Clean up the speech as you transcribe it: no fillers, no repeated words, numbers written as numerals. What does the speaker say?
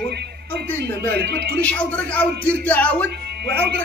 او دايما مالك ما تقوليش عاود راك عاود دير تعاود وعاود.